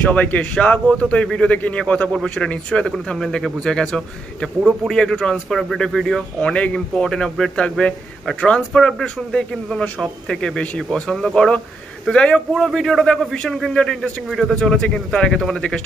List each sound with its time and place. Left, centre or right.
0.1 s a man's voice: left; by 6.2 s centre
6.4 s a man's voice: centre
12.5 s a man's voice: centre